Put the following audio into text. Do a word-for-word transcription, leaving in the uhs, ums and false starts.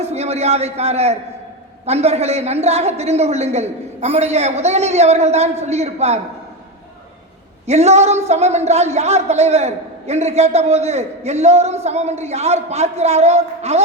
சுயமரியாதைக்காரர். நண்பர்களே, நன்றாக தெரிந்து கொள்ளுங்கள். நம்முடைய உதயநிதி அவர்கள் தான் சொல்லியிருப்பார், எல்லோரும் சமம் என்றால் யார் தலைவர் என்று கேட்டபோது, எல்லோரும் சமம் என்று யார் பார்க்கிறாரோ அவர்.